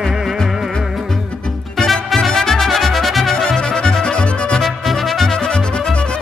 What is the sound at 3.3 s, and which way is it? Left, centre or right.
Accordion, centre.